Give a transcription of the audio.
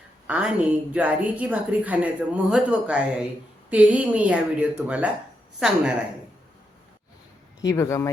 आणि ज्वारीची भाकरी खाण्याचं महत्त्व काय आहे तेही मी या व्हिडिओत तुम्हाला सांगणार आहे. ही बघा.